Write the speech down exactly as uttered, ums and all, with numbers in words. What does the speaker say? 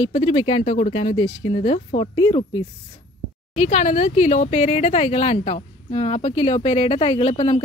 നാൽപ്പത് രൂപയ്ക്കാണ് കേട്ടോ കൊടുക്കാൻ ഉദ്ദേശിക്കുന്നത്, ഫോർട്ടി റുപ്പീസ്. ഈ കാണുന്നത് കിലോ പേരയുടെ തൈകളാണ് കേട്ടോ. അപ്പോൾ കിലോ പേരയുടെ തൈകൾ ഇപ്പോൾ നമുക്ക്.